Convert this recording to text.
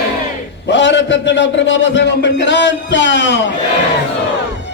Bharat Ratna doctor Babasaheb आंबेडकरांचा.